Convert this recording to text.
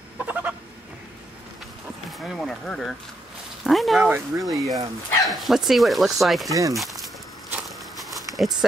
I didn't want to hurt her. I know. Wow, it really Let's see what it looks like. In. It's